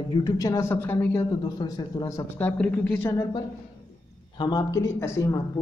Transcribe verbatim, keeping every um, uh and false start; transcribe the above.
YouTube channel subscribe नहीं किया तो दोस्तों इसे तुरंत सब्सक्राइब करें, क्योंकि इस चैनल पर हम आपके लिए ऐसे ही महत्वपूर्ण।